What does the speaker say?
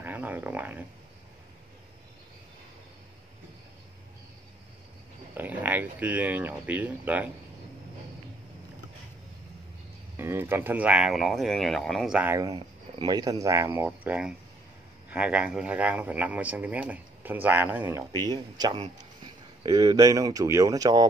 Rồi các bạn đấy. Đấy, hai cái kia nhỏ tí đấy. Còn thân già của nó thì nhỏ nhỏ, nó dài mấy thân già, một gang, hai gang, hơn hai gang, nó phải 50 cm này. Thân già nó nhỏ nhỏ tí, trăm. Đây nó chủ yếu nó cho.